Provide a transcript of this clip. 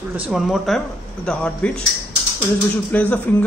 Let us see one more time with the heartbeats. So this we should place the finger.